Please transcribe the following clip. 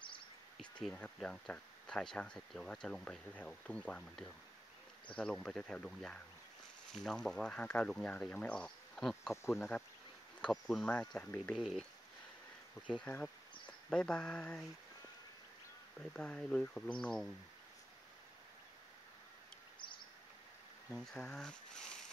อีกทีนะครับหลังจากถ่ายช้างเสร็จเดี๋ยวว่าจะลงไปแถวทุ่งกวางเหมือนเดิม แล้วก็ลงไปแถวดงยาง มีน้องบอกว่า59ดงยางแต่ยังไม่ออก ขอบคุณนะครับ ขอบคุณมากจากเบเบ้ โอเคครับ บ๊ายบาย บ๊ายบายลุยกับลุงนง นะครับ